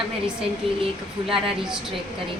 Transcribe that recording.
અમે રિસેન્ટલી એક ફુલારા rich track કરી.